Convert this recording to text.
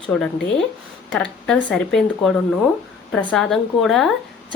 చూడండి, కరెక్ట్గా సరిపోయింది కూడాను. ప్రసాదం కూడా.